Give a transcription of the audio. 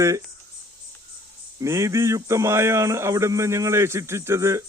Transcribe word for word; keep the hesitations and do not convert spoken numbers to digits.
നീതിയുക്തമായാണ് അവിടുന്ന് ഞങ്ങളെ ശിക്ഷിച്ചത്.